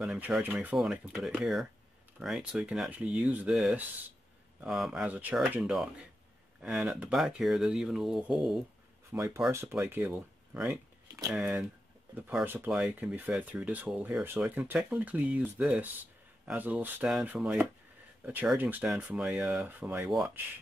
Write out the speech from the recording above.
When I'm charging my phone, I can put it here, right? So you can actually use this as a charging dock. And at the back here, there's even a little hole for my power supply cable, right? And the power supply can be fed through this hole here. So I can technically use this as a little stand for my, a charging stand for my watch.